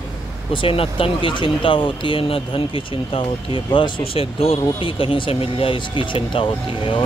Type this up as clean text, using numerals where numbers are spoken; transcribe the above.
उसे न तन की चिंता होती है न धन की चिंता होती है, बस उसे दो रोटी कहीं से मिल जाए इसकी चिंता होती है। और।